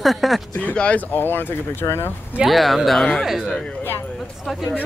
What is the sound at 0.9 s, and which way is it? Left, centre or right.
Speech, left.